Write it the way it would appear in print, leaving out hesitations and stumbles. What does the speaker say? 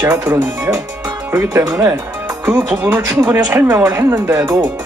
제가 들었는데요. 그렇기 때문에 그 부분을 충분히 설명을 했는데도.